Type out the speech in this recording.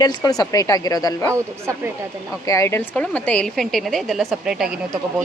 ಐಡಲ್ಸ್ಗಳು separate ಆಗಿರೋದಲ್ವಾ? ಹೌದು, separate ಅದೆಲ್ಲ. Okay, ಐಡಲ್ಸ್ಗಳು ಮತ್ತು ಎಲಿಫೆಂಟ್ ಏನಿದೆ, ಇದೆಲ್ಲ ಸಪ್ರೇಟ್ ಆಗಿ ನೀವು ತಗೋಬಹುದು.